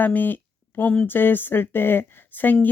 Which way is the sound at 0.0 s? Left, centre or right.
Left.